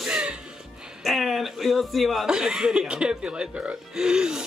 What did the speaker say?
And we'll see you on the next video. I can't feel my throat.